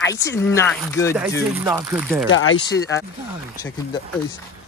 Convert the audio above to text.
Ice is not good, dude. The ice is not good there. The ice is... I'm checking the ice.